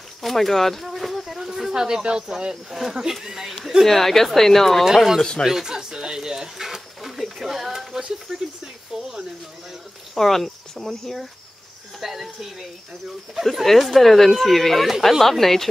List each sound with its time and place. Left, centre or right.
0.2 s speech: centre
0.8 s a sound: centre
1.4 s a sound: centre
2.0 s speech: right
2.5 s speech: centre
3.8 s speech: centre
4.8 s speech: centre
6.6 s a sound: centre
8.9 s a sound: right
10.1 s speech: centre
12.0 s speech: centre
13.7 s speech: centre